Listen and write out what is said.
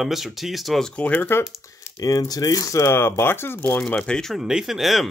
Mr. T still has a cool haircut. And today's boxes belong to my patron, Nathan M.